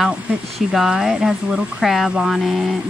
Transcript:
Outfit she got. It has a little crab on it.